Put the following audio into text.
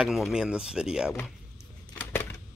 With me in this video.